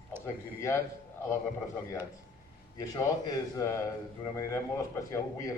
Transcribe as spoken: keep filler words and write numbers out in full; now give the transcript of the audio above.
Als exiliats, a les represaliats. I això és, eh, d'una manera molt especial, vull.